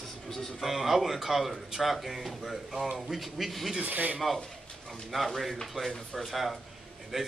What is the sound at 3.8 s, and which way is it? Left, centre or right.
Speech, right.